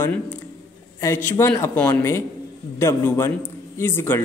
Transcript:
H1 upon में W1 is equal.